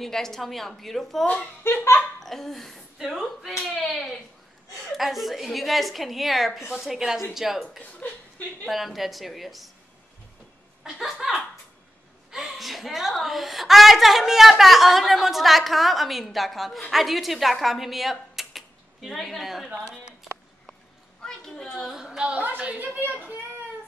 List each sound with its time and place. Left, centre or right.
0.0 s a woman's voice: centre
1.2 s speech: left
2.2 s a woman's voice: centre
8.6 s a woman's voice: centre
12.3 s a woman's voice: centre
21.2 s a woman's voice: centre
21.9 s a woman's voice: centre
22.3 s a woman's voice: right